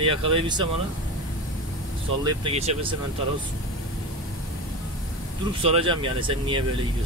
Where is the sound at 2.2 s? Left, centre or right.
Centre.